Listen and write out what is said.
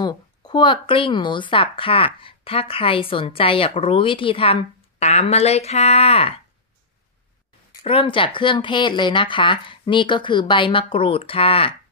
คั่วกลิ้งหมูสับค่ะ ถ้าใครสนใจอยากรู้วิธีทำตามมาเลยค่ะ เริ่มจากเครื่องเทศเลยนะคะ นี่ก็คือใบมะกรูดค่ะ